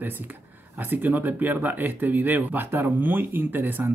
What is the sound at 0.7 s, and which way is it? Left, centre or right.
Speech, right.